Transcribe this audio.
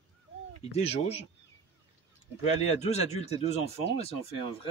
Il déjauge. On peut aller à deux adultes et deux enfants et ça en fait un vrai.